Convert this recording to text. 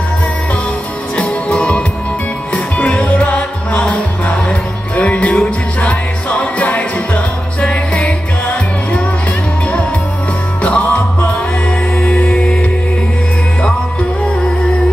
ต้องเจ็บปวด หรือรักมากมายก็อยู่ที่ใจสองใจที่เติมใจให้กัน ต่อไป ต่อไป